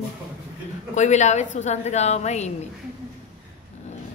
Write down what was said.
කොයි වෙලාවෙත් සුසන්ත ගාවමයි ඉන්නේ.